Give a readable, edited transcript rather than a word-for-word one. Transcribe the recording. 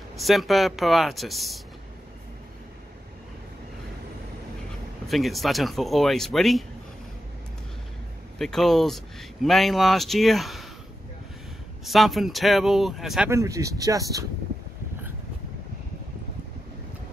Semper Paratus. I think it's Latin for always ready. Because May last year, something terrible has happened, which is just